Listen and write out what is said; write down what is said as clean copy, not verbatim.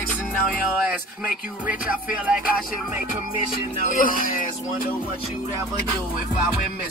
On your ass, make you rich. I feel like I should make commission on your ass. Wonder what you'd ever do if I went missing.